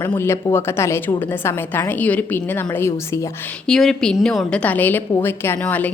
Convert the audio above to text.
മുല്ലപ്പൂവൊക്കെ തലയിൽ ചൂടുന്ന സമയത്താണ് ഈ ഒരു പിന്ന് നമ്മൾ യൂസ് ചെയ്യുക. ഈ ഒരു പിന്ന് കൊണ്ട് തലയിൽ പൂ വെക്കാനോ അല്ലെങ്കിൽ